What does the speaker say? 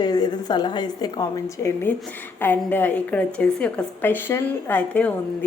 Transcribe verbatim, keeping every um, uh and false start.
ఏదైనా సలహా ఇస్తే కామెంట్ చేయండి. అండ్ ఇక్కడ వచ్చేసి ఒక స్పెషల్ అయితే ఉంది.